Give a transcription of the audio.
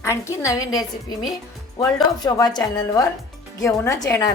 आणखी नवीन recipe me world of शोभा चॅनलवर घेऊनच येणार.